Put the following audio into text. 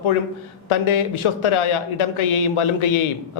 അപ്പോഴും തന്റെ വിശ്വസ്തരായ ഇടം കൈയെയും വലം കൈയെയും,